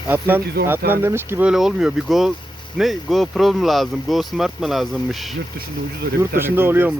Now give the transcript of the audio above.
Adnan demiş ki böyle olmuyor. Bir Go ne GoPro mu lazım? Go Smart mı lazımmış? Yurt dışında ucuz oluyor. Yurt dışında oluyormuş.